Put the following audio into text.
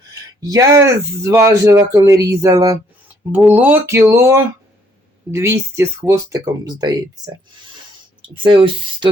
Я зважила, коли різала. Було кіло 200 з хвостиком, здається. Це ось.